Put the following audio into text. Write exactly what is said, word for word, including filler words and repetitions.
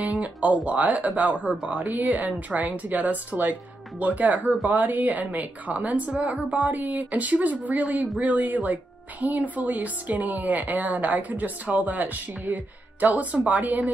A lot about her body and trying to get us to like look at her body and make comments about her body. And she was really, really like painfully skinny, and I could just tell that she dealt with some body image.